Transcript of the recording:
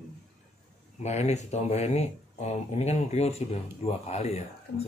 Mbak Heni, setahu Mbak Heni, ini kan Rio sudah dua kali ya.